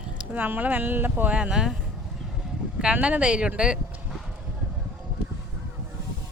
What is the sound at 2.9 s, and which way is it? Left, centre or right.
Speech, centre.